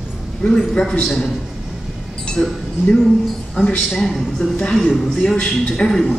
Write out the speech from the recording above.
Really represented the new understanding of the value of the ocean to everyone.